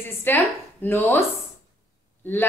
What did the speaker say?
System: nose,